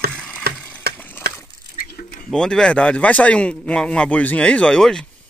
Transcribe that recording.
Bom de verdade. Vai sair um aboiozinho aí, Zóio, hoje?